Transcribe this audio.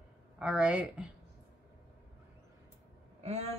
All right. And